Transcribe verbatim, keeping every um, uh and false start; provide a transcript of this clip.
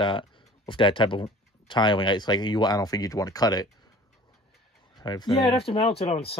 That with that type of tiling, it's like you. I don't think you'd want to cut it. Type thing. Yeah, I'd have to mount it on